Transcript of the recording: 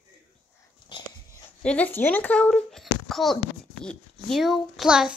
There's this Unicode called U plus.